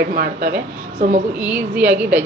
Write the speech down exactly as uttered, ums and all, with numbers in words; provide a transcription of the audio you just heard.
ಮಾಡ್ತವೆ. ಸೊ ಮಗು ಈಸಿಯಾಗಿ ಡೈಜೆಸ್ಟ್.